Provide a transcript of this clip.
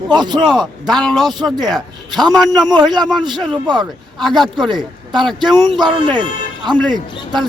অস্ত্র, ধারালো অস্ত্র দিয়ে সামান্য মহিলা মানুষের উপর আঘাত করে তারা কেমন ধরনের আমলিগ তারা।